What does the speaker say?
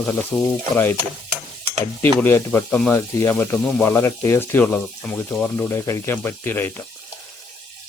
നല്ല സൂപ്പറായിട്ട് അടിപൊളിയായിട്ട് പെട്ടെന്ന് ചെയ്യാൻ പറ്റുന്നതും വളരെ ടേസ്റ്റി ഉള്ളതും നമുക്ക് ചോറിന്റെ കൂടെ കഴിക്കാൻ പറ്റിയൊരു ഐറ്റം.